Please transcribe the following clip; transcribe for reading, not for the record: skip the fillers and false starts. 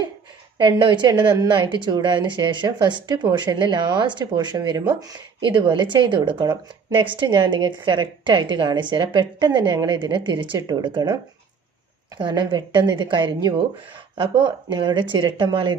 എണ്ണ ഒഴിച്ച് എണ്ണ നന്നായിട്ട് ചൂടായതിന് ശേഷം ഫസ്റ്റ് പോർഷനിൽ ലാസ്റ്റ് പോർഷൻ വരുമ്പോൾ ഇതുപോലെ ചെയ്ത് കൊടുക്കണം. നെക്സ്റ്റ് ഞാൻ നിങ്ങൾക്ക് കറക്റ്റായിട്ട് കാണിച്ചു തരാം. പെട്ടെന്ന് തന്നെ ഞങ്ങൾ ഇതിനെ തിരിച്ചിട്ട് കൊടുക്കണം, കാരണം പെട്ടെന്ന് ഇത് കരിഞ്ഞു പോകും. അപ്പോൾ ഞങ്ങളുടെ ചിരട്ടമാല.